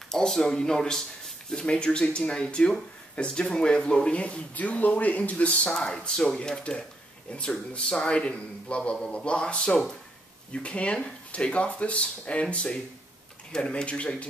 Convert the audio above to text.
Also, you notice this Matrix 1892 has a different way of loading it. You do load it into the side, so you have to insert in the side and blah, blah, blah, blah, blah. So you can take off this and say you had a Matrix